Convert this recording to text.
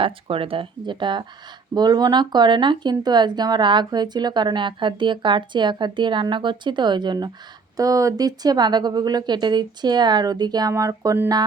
কাজ করে দেয়, যেটা বলবো না করে না, কিন্তু আজকে আমার রাগ হয়েছিল, কারণ এক হাত দিয়ে কাটছি এক হাত দিয়ে রান্না করছি, তো ওই জন্য। তো দিচ্ছে বাঁধাকপিগুলো কেটে দিচ্ছে। আর ওদিকে আমার কন্যা।